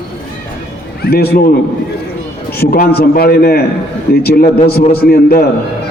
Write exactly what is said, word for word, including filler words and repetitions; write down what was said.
દેશનું સુકાન સંભાળીને એ છેલ્લા દસ વર્ષની અંદર.